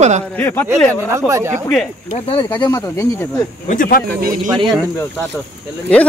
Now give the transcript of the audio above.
ಏ.